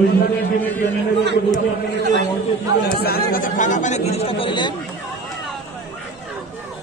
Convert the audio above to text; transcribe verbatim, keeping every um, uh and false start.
কাছে ফাঁকা পালে গিরিশটা করলে।